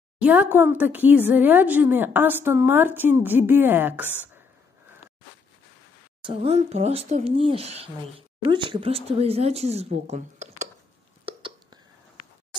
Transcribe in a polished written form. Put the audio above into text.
Як вам такий заряджений Aston Martin DBX? Салон просто внешний. Ручки просто вирізаються звуком.